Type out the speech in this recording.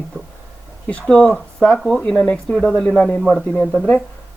ಇತ್ತು. ಇಷ್ಟು ಸಾಕು. ಇನ್ನು ನೆಕ್ಸ್ಟ್ ವಿಡಿಯೋದಲ್ಲಿ ನಾನು ಏನು ಮಾಡ್ತೀನಿ ಅಂತಂದರೆ.